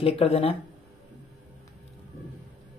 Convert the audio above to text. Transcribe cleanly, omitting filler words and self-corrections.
Click कर देना है।